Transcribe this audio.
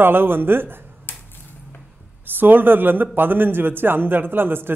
அளவு வந்து ஷோல்டர்லேருந்து 15 வச்சு அந்த இடத்துல அந்த